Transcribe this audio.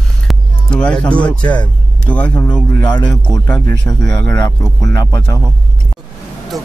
तो गाइस हम लोग अच्छा है। तो गाइस हम लोग जा रहे हैं कोटा, जैसा कि अगर आप लोग को ना पता हो। तो।